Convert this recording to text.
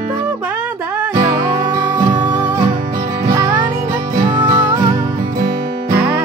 葉だよ。ありがとう。